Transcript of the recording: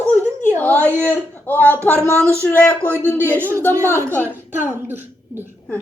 Koydun diye. Hayır. O parmağını şuraya koydun diye şuradan mı akar? Tamam, dur. Dur.